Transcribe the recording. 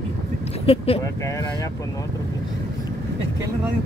Voy a caer allá por nosotros. Es que la radio.